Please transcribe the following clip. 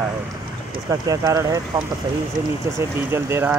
है। इसका क्या कारण है? पंप सही से नीचे से डीजल दे रहा है।